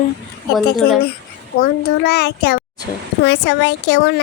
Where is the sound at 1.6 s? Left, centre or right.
Left.